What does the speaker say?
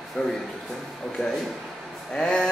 Very interesting. Okay. And